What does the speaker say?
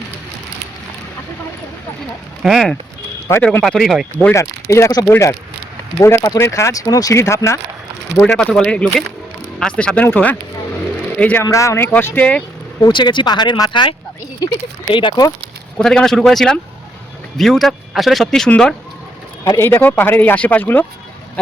হ্যাঁ, হয়তো এরকম পাথরই হয়, বোল্ডার। এই যে দেখো সব বোল্ডার, বোল্ডার পাথরের খাঁজ, কোনো সিঁড়ির ধাপ না, বোল্ডার পাথর বলে এগুলোকে। আস্তে সাবধানে উঠো। হ্যাঁ, এই যে আমরা অনেক কষ্টে পৌঁছে গেছি পাহাড়ের মাথায়। এই দেখো কোথা থেকে আমরা শুরু করেছিলাম, ভিউটা আসলে সত্যি সুন্দর। আর এই দেখো পাহাড়ের এই আশেপাশগুলো।